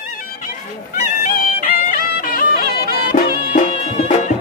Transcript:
(no speech)